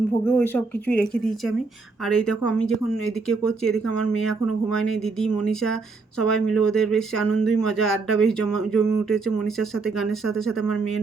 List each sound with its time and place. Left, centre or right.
0.3 s speech: centre
3.9 s speech: left
6.2 s speech: centre
7.2 s speech: left
8.4 s speech: centre